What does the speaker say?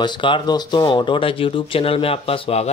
नमस्कार दोस्तों, auto touch YouTube channel में आपका स्वागत।